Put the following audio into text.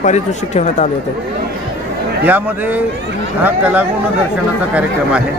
पारितोषिक ठेवण्यात आले होते. यामध्ये हा कलागुण दर्शनाचा कार्यक्रम आहे.